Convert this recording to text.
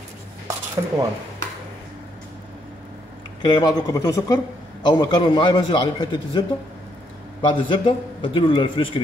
خليكم معانا كده يا جماعة. دول كوبايتين سكر، أول ما يكرمل معايا بنزل عليه بحته الزبدة. بعد الزبدة بديله ال fresh cream.